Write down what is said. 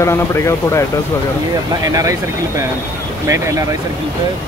आना पड़ेगा, थोड़ा एड्रेस वगैरह। ये अपना NRI circle पे है, main NRI circle पे।